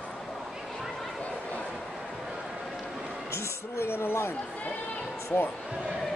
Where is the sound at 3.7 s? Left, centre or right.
Left.